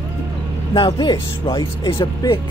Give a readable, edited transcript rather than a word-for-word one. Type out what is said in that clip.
Now this, right, is a Bic.